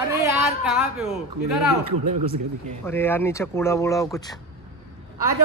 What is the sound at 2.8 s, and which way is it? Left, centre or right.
Speech, centre.